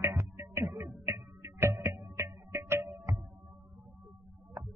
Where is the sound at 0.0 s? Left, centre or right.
Right.